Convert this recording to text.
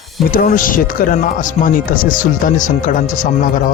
मित्रांनो, शेतकऱ्यांना आसमानी तसेच सुलतानी संकटांचा सामना करावा.